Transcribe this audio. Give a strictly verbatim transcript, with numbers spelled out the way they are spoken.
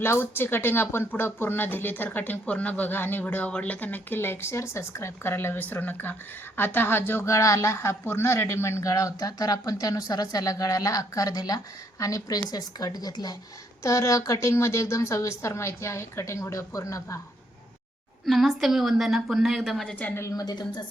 ब्लाऊजची cutting आपण पुढं पूर्ण दिली, तर कटिंग पूर्ण बघा आणि व्हिडिओ आवडला तर नक्की like, share, subscribe करायला विसरू नका. आता हा जो गळा आला हा पूर्ण रेडीमेड गळा होता, तर आपण त्यानुसारच याला गळ्याला आकार दिला आणि प्रिन्सेस कट घेतला आहे. तर कटिंगमध्ये एकदम सविस्तर माहिती आहे, कटिंग व्हिडिओ पूर्ण पहा. नमस्ते, मी वंदना, पुन्हा एकदा माझ्या चॅनलमध्ये तुमचं.